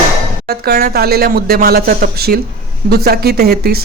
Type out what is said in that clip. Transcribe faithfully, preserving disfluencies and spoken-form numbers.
जप्त करण्यात आलेल्या मुद्देमालाचा तपशील: दुचाकी तेहतीस.